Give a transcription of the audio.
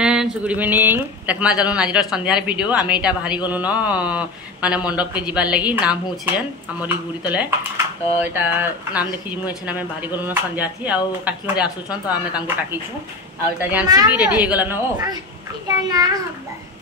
Friends, good evening. ଦେଖମା ଚାଲୁନ୍ ଆଜିର ସନ୍ଧ୍ୟାର ଭିଡ଼ିଓ। ଆମେ ଏଇଟା ବାହାରି ଗଲୁନ ମାନେ ମଣ୍ଡପକେ ଯିବାର ଲାଗି। ନାମ ହଉଛି ଯେନ୍ ଆମର ଇ ଗୁଡ଼ି ତଲେ, ତ ଏଇଟା ନାମ ଦେଖି ଯିମୁ। ଏଛେନ୍ ଆମେ ବାହାରି ଗଲୁନ ସନ୍ଧ୍ୟା ଥି, ଆଉ କାକି ଘରେ ଆସୁଛନ୍, ତ ଆମେ ତାଙ୍କୁ ଡାକିଛୁ। ଆଉ ଏଇଟା ରିୟାଂଶୀ ବି ରେଡ଼ି ହେଇଗଲାନ। ଓ।